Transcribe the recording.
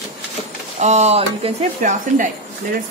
You can say graphs and diagrams. Let us